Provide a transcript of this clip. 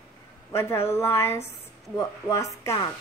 When the lion was gone,